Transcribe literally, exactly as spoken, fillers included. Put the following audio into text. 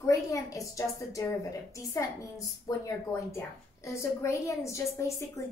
Gradient is just a derivative. Descent means when you're going down. So gradient is just basically